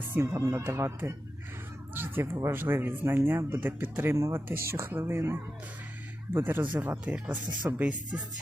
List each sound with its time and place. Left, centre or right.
0.1 s speech: right; by 8.2 s centre